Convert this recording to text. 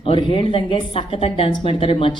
ಅವ್ರು ಹೇಳ್ದಂಗೆ ಸಖತ್ತಾಗಿ ಡ್ಯಾನ್ಸ್ ಮಾಡ್ತಾರೆ. ಮಚ್.